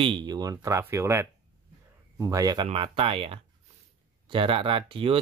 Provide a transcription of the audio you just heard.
ultraviolet, membahayakan mata ya. Jarak radio